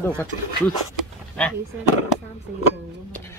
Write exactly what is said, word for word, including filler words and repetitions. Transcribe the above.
起身三四步啊嘛。